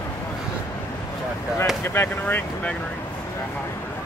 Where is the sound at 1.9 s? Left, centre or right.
Left.